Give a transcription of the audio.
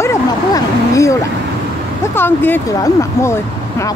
Là một cái lần nhiều là cái con kia thì đổi mặt 10 1.